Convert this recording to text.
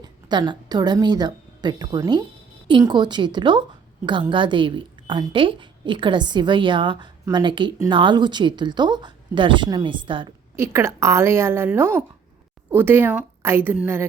తన తొడ మీద పెట్టుకొని ఇంకో చేతిలో గంగాదేవి, అంటే ఇక్కడ శివయ్య మనకి నాలుగు చేతులతో దర్శనమిస్తారు. ఇక్కడ ఆలయాలలో ఉదయం 5:30.